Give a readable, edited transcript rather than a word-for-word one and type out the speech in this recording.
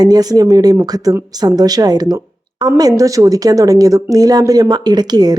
സന്യാസിനി അമ്മയുടെ മുഖത്തും സന്തോഷമായിരുന്നു. അമ്മ എന്തോ ചോദിക്കാൻ തുടങ്ങിയതും നീലാംബരി അമ്മ ഇടയ്ക്ക് കയറി.